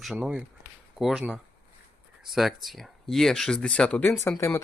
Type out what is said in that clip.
Довжиною кожна секція. Є 61 см.